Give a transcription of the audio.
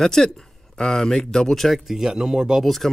That's it. Make double check. You got no more bubbles coming.